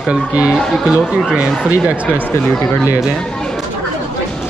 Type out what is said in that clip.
कल की इकलौती ट्रेन फरीद एक्सप्रेस के लिए टिकट ले रहे हैं।